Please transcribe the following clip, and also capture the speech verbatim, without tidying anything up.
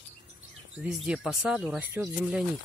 Везде по саду растет земляника.